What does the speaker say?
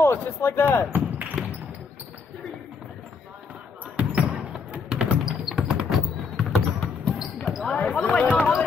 Just like that. All the way, all the way.